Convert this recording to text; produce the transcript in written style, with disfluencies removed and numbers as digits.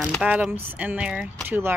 Bottoms in there, two large.